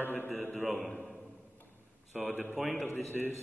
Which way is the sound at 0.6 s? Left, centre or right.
Centre.